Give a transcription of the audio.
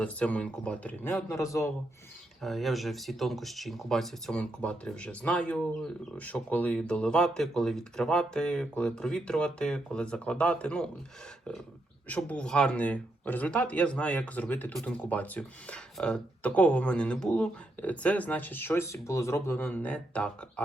В цьому інкубаторі неодноразово. Я вже всі тонкощі інкубації в цьому інкубаторі вже знаю, що коли доливати, коли відкривати, коли провітрювати, коли закладати. Ну, щоб був гарний результат, я знаю, як зробити тут інкубацію. Такого в мене не було. Це значить, щось було зроблено не так.